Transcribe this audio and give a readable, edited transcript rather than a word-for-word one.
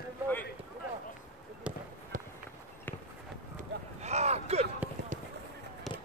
Ah, kut!